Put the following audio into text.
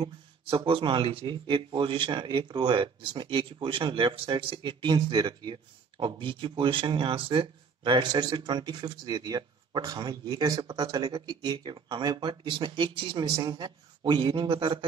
Suppose मान लीजिए एक पोजीशन, एक रो है जिसमें ए की position left side से 18th दे रखी है और बी की पोजीशन यहाँ से राइट साइड से 25th दे दिया, बट हमें ये कैसे पता चलेगा कि ए के हमें, बट इसमें एक चीज़ मिसिंग है, वो ये नहीं बता रखा।